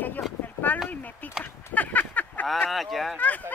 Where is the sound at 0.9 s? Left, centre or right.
Centre.